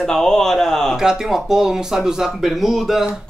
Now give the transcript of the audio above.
É da hora. O cara tem uma polo, não sabe usar com bermuda.